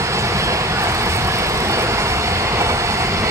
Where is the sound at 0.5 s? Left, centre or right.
Right.